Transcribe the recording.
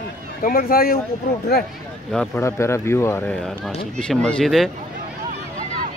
कमर के साथ ये ऊपर उठ रहा है। यार बड़ा प्यारा व्यू आ रहा है यार माशाअल्लाह। पीछे मस्जिद है।